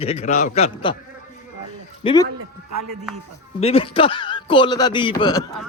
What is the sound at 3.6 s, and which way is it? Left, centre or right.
Speech, centre.